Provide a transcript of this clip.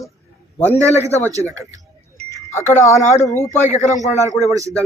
100 ఏళ్ల క్రితం వచ్చింది అక్కడ. ఆనాడు రూపాయికి ఎకరం కొనడానికి కూడా ఎవరు సిద్ధంగా.